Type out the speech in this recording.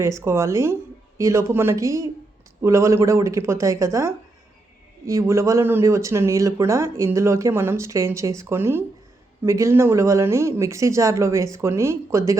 వేసుకోవాలి. ఈలోపు మనకి ఉలవలు కూడా ఉడికిపోతాయి కదా. ఈ ఉలవల నుండి వచ్చిన నీళ్ళు కూడా ఇందులోకే మనం స్ట్రెయిన్ చేసుకొని మిగిలిన ఉలవలని మిక్సీ జార్లో వేసుకొని కొద్దిగా.